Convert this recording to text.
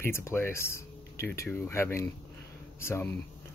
Pizza place due to having some